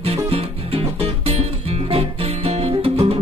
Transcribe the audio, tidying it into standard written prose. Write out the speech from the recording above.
(no speech)